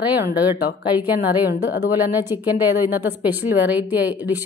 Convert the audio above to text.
നിറയുണ്ട് കേട്ടോ, കഴിക്കാൻ നിറയുണ്ട്. അതുപോലെ തന്നെ ചിക്കന്റെ ഏതോ ഇന്നത്തെ special variety dish.